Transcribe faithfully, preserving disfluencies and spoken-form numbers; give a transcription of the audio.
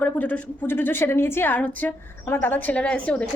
করে পুজো পুজো টুজো সেরে নিয়েছি। আর হচ্ছে আমার দাদার ছেলেরা এসেছে, ওদেরকে।